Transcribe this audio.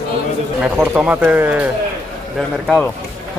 Mejor tomate del mercado.